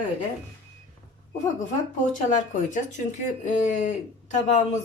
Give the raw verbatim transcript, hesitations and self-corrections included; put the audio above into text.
Böyle ufak ufak poğaçalar koyacağız. Çünkü e, tabağımız